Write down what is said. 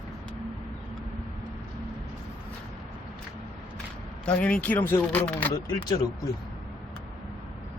당연히 기름 새고 그런 부분도 일절 없고요.